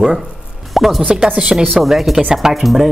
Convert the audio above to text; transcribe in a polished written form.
Bom, se você que está assistindo aí souber o que é essa parte branca